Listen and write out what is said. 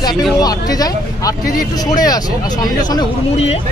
ও আটকে যায়, আটকে দিয়ে একটু সরে আসে আর সঙ্গে সঙ্গে হুড়মুড়িয়ে।